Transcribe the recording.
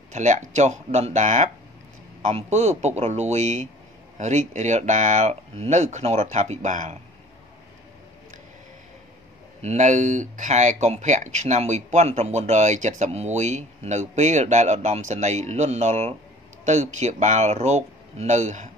ធ្លាក់ចុះដុនដាប អំពើពុករលួយរីករាលដាលនៅក្នុងរដ្ឋាភិបាល។ នៅខែកុម្ភៈឆ្នាំ1971 នៅពេលដែលឧត្តមសេនីយ៍លន់ នល់ទៅព្យាបាលរោគនៅ